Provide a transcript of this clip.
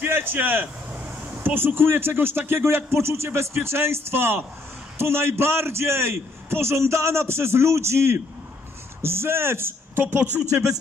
Świecie poszukuje czegoś takiego jak poczucie bezpieczeństwa. To najbardziej pożądana przez ludzi rzecz to poczucie bezpieczeństwa.